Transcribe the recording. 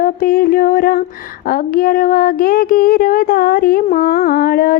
જપી લ્યો રામ. 11 વાગે ગીરધારી માળ.